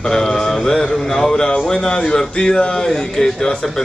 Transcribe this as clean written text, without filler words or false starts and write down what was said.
Para ver una obra buena, divertida y que te va a hacer pensar.